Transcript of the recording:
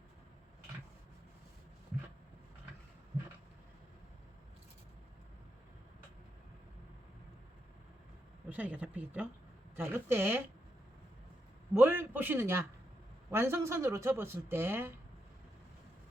요 사이가 잡히겠죠? 자, 요때 뭘 보시느냐? 완성선으로 접었을 때.